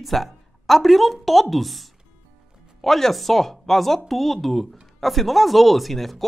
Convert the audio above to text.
Abriram todos. Olha só, vazou tudo. Assim, não vazou assim, né? Ficou